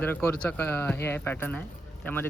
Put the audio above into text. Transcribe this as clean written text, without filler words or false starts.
कोरचा हे आहे, पॅटर्न आहे त्यामध्ये.